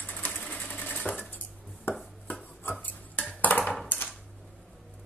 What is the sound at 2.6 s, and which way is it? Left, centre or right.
Cutlery, left.